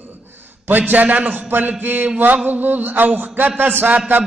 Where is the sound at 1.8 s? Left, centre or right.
Right.